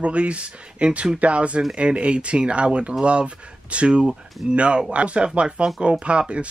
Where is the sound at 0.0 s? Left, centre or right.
Right.